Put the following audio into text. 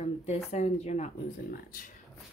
From this end, you're not losing much.